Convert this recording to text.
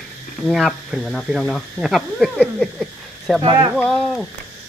งับเพิ่นว่าเนาะพี่น้องเนาะงับ แซ่บมากว้าว